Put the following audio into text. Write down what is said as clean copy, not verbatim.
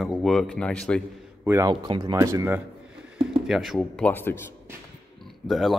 That will work nicely without compromising the actual plastics that are